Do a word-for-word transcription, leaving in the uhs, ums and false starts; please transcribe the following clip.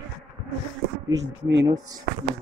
جوج minutes.